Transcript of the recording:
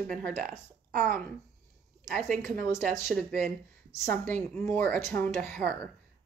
Have been her death. I think Camilla's death should have been something more atoned to her.